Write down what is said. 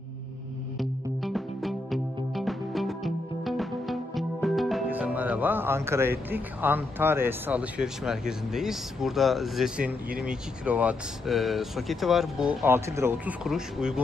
Herkese merhaba. Ankara Etlik Antares Alışveriş Merkezi'ndeyiz. Burada ZES'in 22 kW soketi var. Bu 6 lira 30 kuruş uygun.